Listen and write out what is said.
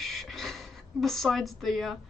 Besides the